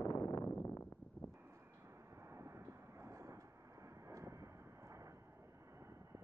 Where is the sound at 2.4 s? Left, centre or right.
Right.